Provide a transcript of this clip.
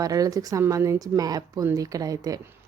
వారాణసికి సంబంధించి మ్యాప్ ఉంది ఇక్కడ అయితే.